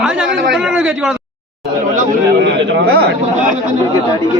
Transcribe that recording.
അത് ഞങ്ങൾ കയറ്റിക്കോളാം.